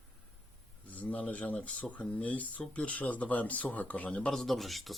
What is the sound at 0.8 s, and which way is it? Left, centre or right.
Speech, centre.